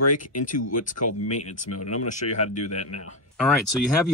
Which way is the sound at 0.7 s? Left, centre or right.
Left.